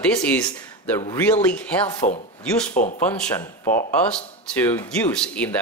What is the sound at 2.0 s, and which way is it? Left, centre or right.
Speech, left.